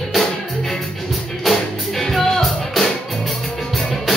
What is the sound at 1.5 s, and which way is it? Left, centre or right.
Music, centre.